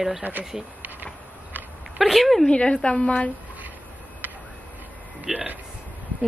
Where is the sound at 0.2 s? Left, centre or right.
Right.